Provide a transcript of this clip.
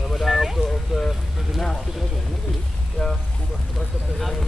Ja, maar daar op de... Ja, maar.